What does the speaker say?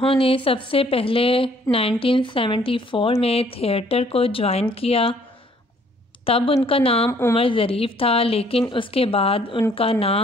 उन्होंने सबसे पहले 1974 में थिएटर को ज्वाइन किया। तब उनका नाम उमर ज़रीफ़ था, लेकिन उसके बाद उनका नाम।